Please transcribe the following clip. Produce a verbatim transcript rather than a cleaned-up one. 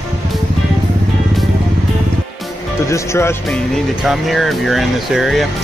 So just trust me, you need to come here if you're in this area.